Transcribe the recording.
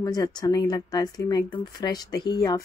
मुझे अच्छा नहीं लगता, इसलिए मैं एकदम फ्रेश दही या।